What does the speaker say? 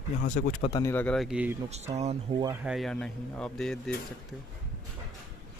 यहाँ से कुछ पता नहीं लग रहा है कि नुकसान हुआ है या नहीं, आप देख सकते हो।